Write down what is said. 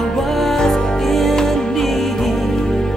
Was in need.